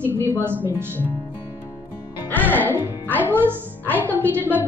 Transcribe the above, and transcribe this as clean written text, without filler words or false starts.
Degree was mentioned. And I completed my